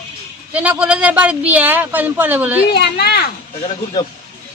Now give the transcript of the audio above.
তুই না কলেজের বাড়ির বিয়ে কদিন পরে বলে। বিয়ে না। ঘুরে যাও।